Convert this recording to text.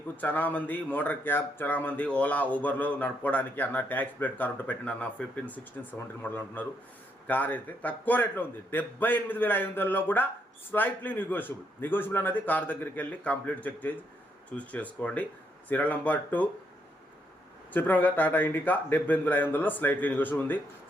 చాలా మంది motor cab, చాలా మంది ఓలా, ఊబర్లో నడుపుకోవడానికి అన్న tax plate car ఉంటే పెట్టిన అన్న, 15, 16, 17 మోడల్ అంటున్నారు. కార్ అయితే తక్కువ రేట్లో ఉంది. 78,500లో కూడా slightly negotiable. Negotiable అనేది కార్ దగ్గరికి వెళ్ళి కంప్లీట్ చెక్ చేసి చూస్ చేసుకోండి. Serial number 2 చెప్పినాగా, Tata indica 78,500లో slightly negotiable ఉంది.